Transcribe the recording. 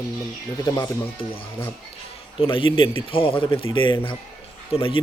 มันก็จะมาเป็นบางตัวนะครับ ตัวไหนยีนเด่นติดพ่อก็จะเป็นสีแดงนะครับ ตัวไหนยีน